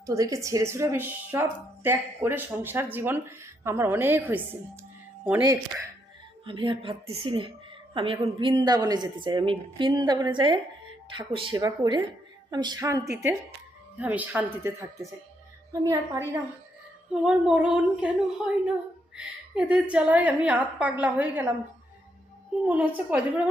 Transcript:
তোদেরকে ছেড়ে ছুড়ে আমি সব ত্যাগ করে সংসার জীবন আমার অনেক হয়েছে, অনেক। আমি আর পারতেছি না। আমি এখন বৃন্দাবনে যেতে চাই। আমি বৃন্দাবনে যাই ঠাকুর সেবা করে আমি শান্তিতে থাকতে চাই। আমি আর পারি না। আমার মরণ কেন হয় না? এদের জ্বালায় আমি আত পাগলা হয়ে গেলাম। মনে হচ্ছে কয়দিন পর।